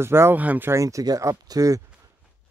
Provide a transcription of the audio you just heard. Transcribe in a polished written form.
As well, I'm trying to get up to